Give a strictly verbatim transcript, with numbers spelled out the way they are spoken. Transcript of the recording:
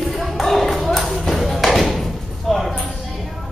Four.